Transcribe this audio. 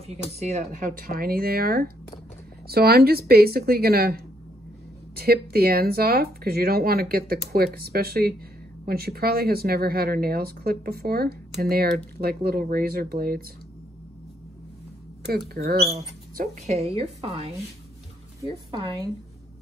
If you can see that, how tiny they are. So I'm just basically gonna tip the ends off because you don't want to get the quick, especially when she probably has never had her nails clipped before, and they are like little razor blades. Good girl. It's okay. You're fine. You're fine.